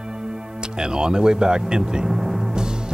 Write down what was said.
And on their way back, empty.